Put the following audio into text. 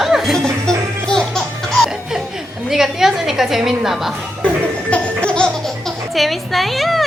언니가 띄워주니까 재밌나 봐. 재밌어요?